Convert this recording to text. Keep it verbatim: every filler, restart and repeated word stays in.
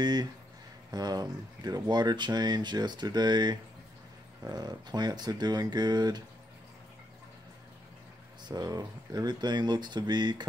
Um, did a water change yesterday. Uh, plants are doing good. So everything looks to be